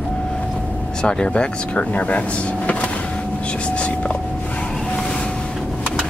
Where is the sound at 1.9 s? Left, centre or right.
Left.